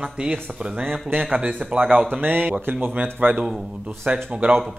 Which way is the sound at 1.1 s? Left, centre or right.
Right.